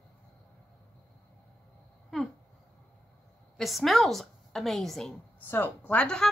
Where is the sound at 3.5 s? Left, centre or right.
Centre.